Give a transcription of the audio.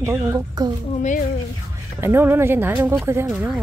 Đó trong có cơ. Anh nó nó trên đá trong có cơ thế nó.